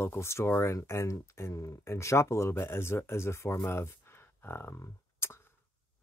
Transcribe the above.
Local store and shop a little bit as a form of